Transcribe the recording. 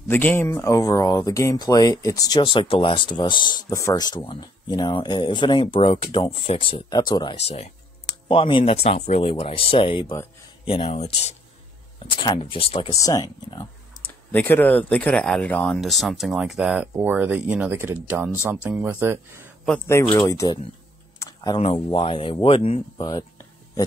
The game overall, the gameplay, it's just like The Last of Us, the first one. You know, if it ain't broke, don't fix it. That's what I say. Well, I mean, that's not really what I say, but, you know, it's kind of just like a saying, you know. They could have added on to something like that, or they could have done something with it, but they really didn't. I don't know why they wouldn't, but